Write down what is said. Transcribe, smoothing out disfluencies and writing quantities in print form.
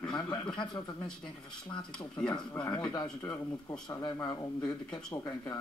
Maar begrijpt u ook dat mensen denken, waar slaat dit op dat dit gewoon €100.000 moet kosten alleen maar om de caps lock één keer?